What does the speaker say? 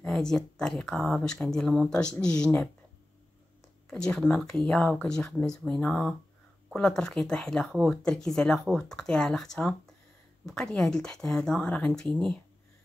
هذه الطريقة باش كندير المونتاج للجناب، كتجي خدمة نقية وكتجي خدمة زوينة، كل طرف كيطيح على خوه، التركيز على خوه، التقطيع على اختها. بقى لي هاد لتحت هذا راه غنفينيه.